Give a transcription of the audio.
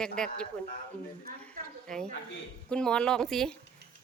แดกๆ อยู่พุ่น ไหน คุณหมอลองสิ